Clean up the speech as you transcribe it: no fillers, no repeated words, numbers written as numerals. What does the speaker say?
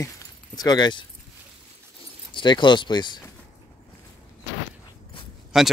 Let's go, guys. Stay close, please. Hunter.